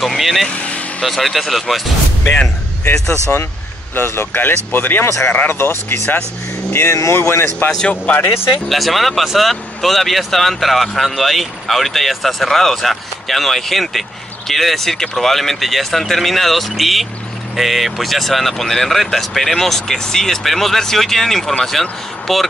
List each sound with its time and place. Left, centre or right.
0.0 s speech: centre
0.5 s vehicle: left
1.0 s speech: centre
3.9 s speech: left
5.5 s speech: left
7.9 s speech: left
8.6 s speech: centre